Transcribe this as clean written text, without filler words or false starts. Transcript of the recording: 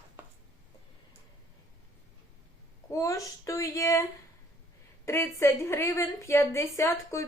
Коштує 30 гривень 50.